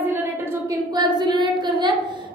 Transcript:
Accelerator जो किनको accelerate कर रहे हैं?